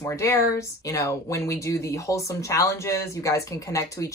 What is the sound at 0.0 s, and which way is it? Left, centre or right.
Speech, centre.